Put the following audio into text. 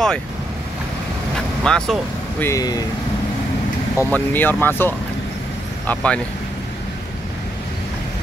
Masuk. Wih. Momen Mior masuk. Apa ini?